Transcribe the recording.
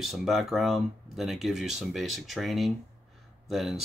Some background, then it gives you some basic training. Then in